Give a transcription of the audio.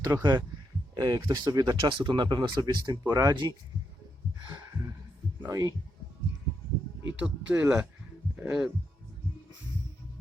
Trochę ktoś sobie da czasu, to na pewno sobie z tym poradzi. No i to tyle.